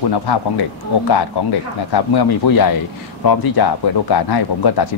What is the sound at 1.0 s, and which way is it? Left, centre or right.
A man's voice, left.